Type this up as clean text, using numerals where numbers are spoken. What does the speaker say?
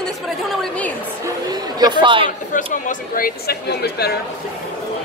This, but I don't know what it means. You're fine. The first one wasn't great. The second one was better.